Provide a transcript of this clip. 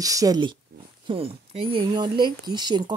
Ṣẹlẹ̀. Ẹ̀yin èèyàn lé, kì í ṣe nǹkan.